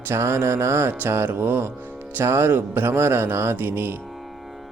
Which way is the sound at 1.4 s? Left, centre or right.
Right.